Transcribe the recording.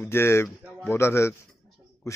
Je border.